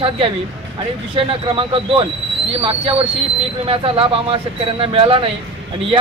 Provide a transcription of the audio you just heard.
घ्यावी. आणि विषय क्रमांक 2 की मागच्या वर्षी पीक विम्याचा लाभ आम्हा शेतकऱ्यांना मिळाला नाही आणि या.